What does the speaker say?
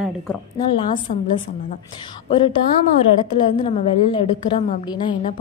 எடுக்கிறோம். நான் லாஸ்ட் சம்மில் சொன்னதான், ஒரு டேர்மை ஒரு இடத்துல இருந்து நம்ம வெளியில் எடுக்கிறோம் அப்படின்னா என்ன?